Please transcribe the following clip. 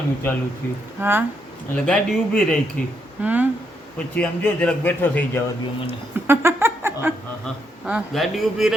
ચાલુ થયું. એટલે ગાડી ઊભી રાખી. પછી આમ જો જરાક બેઠો થઈ જવા દો મને. હા. ગાડી ઊભી.